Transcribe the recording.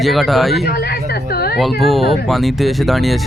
জায়গাটায় অল্প পানিতে এসে দাঁড়িয়েছে।